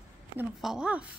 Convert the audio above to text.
I'm gonna fall off.